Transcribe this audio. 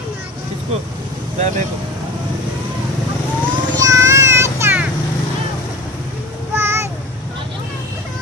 किसको? बेबे को।